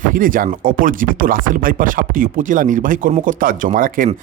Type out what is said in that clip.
ফিরে যান। অপর জীবিত রাসেল ভাইপার সাপটি উপজেলা নির্বাহী কর্মকর্তা জমা রাখেন।